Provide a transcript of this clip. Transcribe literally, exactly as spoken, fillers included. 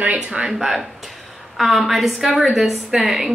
Nighttime, but um, I discovered this thing.